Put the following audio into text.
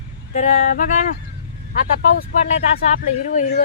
तर बघा, आता पाऊस पडलाय तर असं आपलं हिरवं हिरवं.